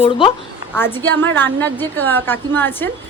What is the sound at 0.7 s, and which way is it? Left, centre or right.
A woman's voice, centre.